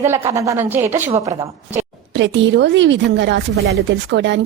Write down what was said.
పేదలకు అన్నదానం చేయుట శుభప్రదం. ప్రతిరోజు ఈ విధంగా రాశి ఫలాలు తెలుసుకోవడానికి.